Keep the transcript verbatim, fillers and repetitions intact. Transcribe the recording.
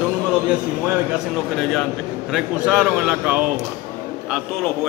Número diecinueve que hacen los querellantes, recusaron en la caoba a todos los jueces.